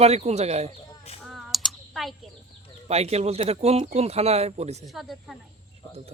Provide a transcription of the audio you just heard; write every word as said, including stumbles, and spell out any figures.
বাড়ি কোন জায়গায়? আহ, পাইকেল। পাইকেল বলতে এটা কোন কোন থানায় পড়েছে? সদর থানায়। সদর।